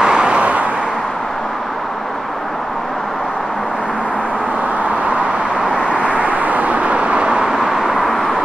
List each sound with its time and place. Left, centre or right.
0.0 s vehicle: right
5.9 s vehicle: right
7.5 s vehicle: centre